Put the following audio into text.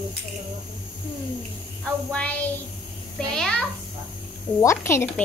A white bear. What kind of bear?